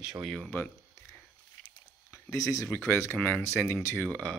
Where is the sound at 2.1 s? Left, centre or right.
Left.